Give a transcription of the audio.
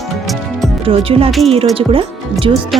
రోజులాగే ఈరోజు కూడా జ్యూస్తో.